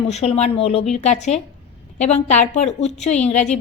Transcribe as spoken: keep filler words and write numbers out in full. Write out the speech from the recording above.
মুসলমান মৌলবীর কাছে এবং তারপর উচ্চ ইংরাজি।